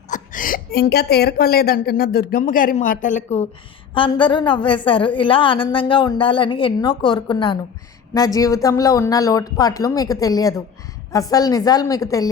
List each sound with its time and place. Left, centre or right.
0.1 s a woman's voice: left; by 12.3 s centre